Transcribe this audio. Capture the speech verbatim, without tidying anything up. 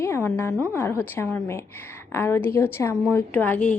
আমার নানু আর হচ্ছে আমার মেয়ে। আর ওইদিকে হচ্ছে আম্মু একটু আগেই।